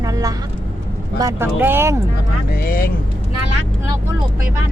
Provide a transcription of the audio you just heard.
น่ารัก บ้านปังแดง บ้านแดง นารักเราก็หลบไปบ้าน